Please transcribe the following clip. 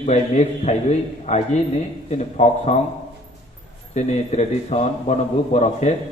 Bai mix khaiwi agi ni chini folk song, chini tradition bono bo borok khe.